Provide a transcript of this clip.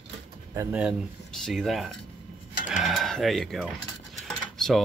And then see that. There you go. So